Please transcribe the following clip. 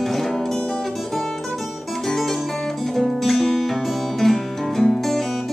(no speech)